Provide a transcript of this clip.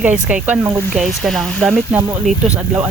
Guys, kay kuan man gud, guys, kanang gamit namo litos adlaw.